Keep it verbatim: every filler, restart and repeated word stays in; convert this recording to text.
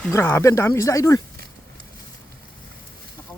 Grabe, ang dami isda, idol.